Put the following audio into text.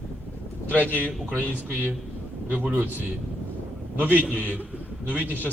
Третьої української революції, новітніх.